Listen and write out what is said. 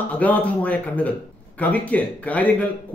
അഗാധമായ കണ്ണുകൾ. കവിക്ക് കാര്യങ്ങൾ